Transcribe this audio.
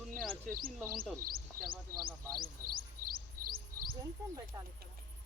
వచ్చేసి ఇంట్లో ఉంటారు. జంక్షన్ పెట్టాలి ఇక్కడ.